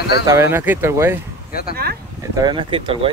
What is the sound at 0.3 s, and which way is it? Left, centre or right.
Speech, centre.